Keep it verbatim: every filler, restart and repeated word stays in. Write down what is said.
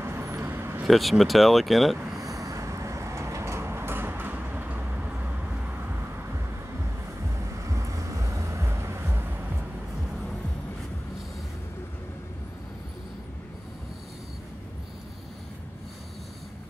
Catch the metallic in it.